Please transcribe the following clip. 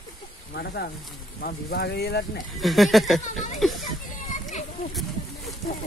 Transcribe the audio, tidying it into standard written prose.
මට මම විභාග ලියලත් නෑ.